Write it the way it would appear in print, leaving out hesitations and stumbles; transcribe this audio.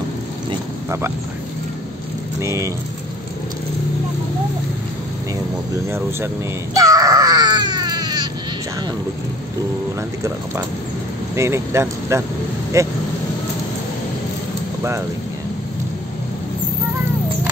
Nih, Bapak. Nih. Nih mobilnya rusak nih. Jangan begitu, nanti kena kepala. Nih, nih, dan. Kebalik ya.